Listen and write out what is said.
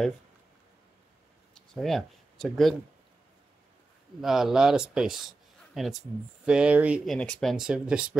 So yeah, it's a good lot of space, and it's very inexpensive. This